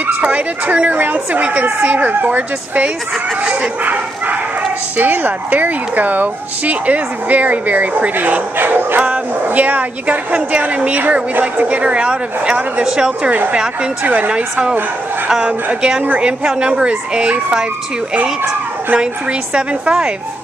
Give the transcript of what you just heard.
Try to turn her around so we can see her gorgeous face. Sheila, there you go. She is very, very pretty. Yeah, you got to come down and meet her. We'd like to get her out of the shelter and back into a nice home. Again, her impound number is A5289375.